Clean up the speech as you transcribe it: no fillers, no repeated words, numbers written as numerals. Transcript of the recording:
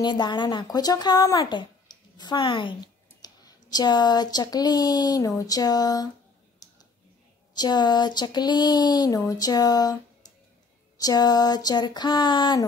દાણા નાખો છો ખાવા માટે? ફાઇન. ચ ચકલીનો ચ, ચ ચકલીનો ચ, ચ ચરખાનો.